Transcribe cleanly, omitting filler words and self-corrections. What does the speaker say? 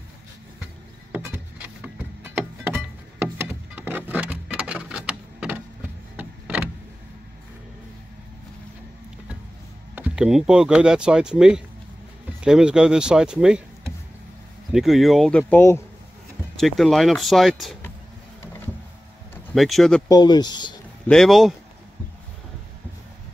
Okay, Mpo, go that side for me. Clemens, go this side for me. Nico, you hold the pole. Check the line of sight. Make sure the pole is level.